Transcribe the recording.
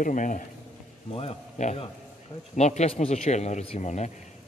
Rumena. Moja? Ja. Ja. Kaj če? No, tule smo začeli, no, recimo, ne.